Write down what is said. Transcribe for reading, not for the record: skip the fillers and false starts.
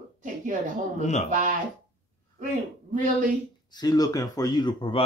Take care of the home and provide. I mean, really? She looking for you to provide.